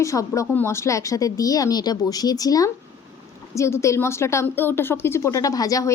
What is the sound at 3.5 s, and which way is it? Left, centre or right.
A woman's voice, left.